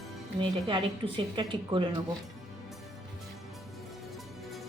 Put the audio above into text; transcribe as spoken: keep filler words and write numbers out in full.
আমি এটাকে আরেকটু শেপটা ঠিক করে নেবো।